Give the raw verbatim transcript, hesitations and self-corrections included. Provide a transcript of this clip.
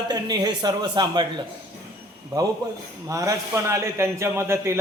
त्यांनी हे सर्व सांभाळलं. भाऊ पण, महाराज पण आले त्यांच्या मदतीला.